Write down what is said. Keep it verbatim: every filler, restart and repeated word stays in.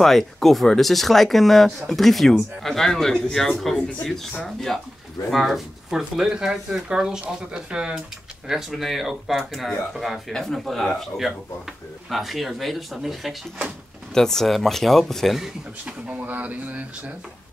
cover. Dus het is gelijk een, uh, een preview. Uiteindelijk, jouw grabbel komt hier te staan. Ja. Maar voor de volledigheid, Carlos, altijd even rechts beneden elke pagina Ja. paraafje. Even een paraafje. Ja, Ja. Nou, Gerard weet, er staat niks geks in. Dat uh, mag je hopen, Finn. We hebben stiekem allemaal rare dingen erin gezet.